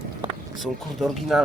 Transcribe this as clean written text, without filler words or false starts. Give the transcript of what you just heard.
Są kurde oryginalne.